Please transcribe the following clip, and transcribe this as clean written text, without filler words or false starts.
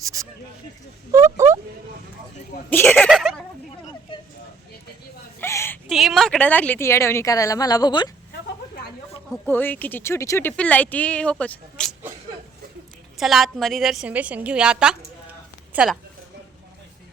उ, उ. ती माकडं लागली ती येडवणी करायला मला बघून. हो कोय, किती छोटी छोटी पिल्ला आहे ती. हो कच. चला, आतमध्ये दर्शन बिर्शन घेऊया आता. चला.